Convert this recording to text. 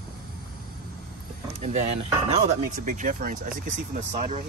And then now that makes a big difference. As you can see from the side right